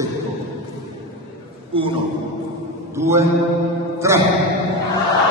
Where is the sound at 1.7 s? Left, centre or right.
Centre.